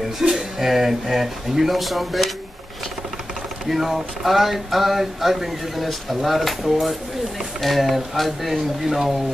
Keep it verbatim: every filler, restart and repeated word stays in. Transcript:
And, and, and you know something, baby? You know, I, I, I've been giving this a lot of thought, and I've been, you know,